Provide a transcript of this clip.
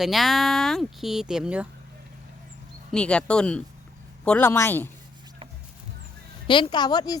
ก็ยังขี่เต็มอยู่ นี่ก็ต้นผลไม้ เห็นกะ What is